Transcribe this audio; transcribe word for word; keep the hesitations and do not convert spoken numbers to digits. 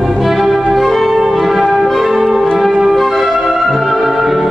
(no speech)